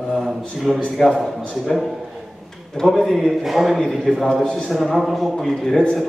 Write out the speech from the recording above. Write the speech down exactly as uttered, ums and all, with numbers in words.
Συγκλονιστικά αυτά που μας είπε. Επόμενη, επόμενη ειδική βράβευση σε έναν άνθρωπο που υπηρέτησε.